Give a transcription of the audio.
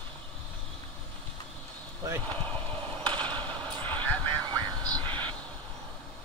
Bye. Batman wins.